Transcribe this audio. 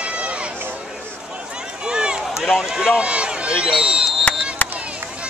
Get on it, get on it. There you go.